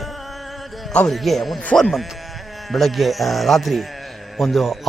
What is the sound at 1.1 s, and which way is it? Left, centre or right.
Speech, centre.